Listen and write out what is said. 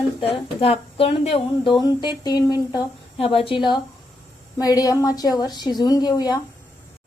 नंतर झाकण देऊन 2 ते 3 मिनटं ह्या भाजीला मीडियम आचेवर शिजवून घेऊया.